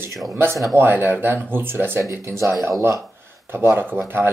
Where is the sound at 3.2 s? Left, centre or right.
Right.